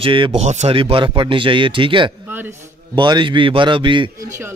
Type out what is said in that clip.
चाहिए, बहुत सारी बर्फ पड़नी चाहिए, ठीक है? बारिश भी, बर्फ भी।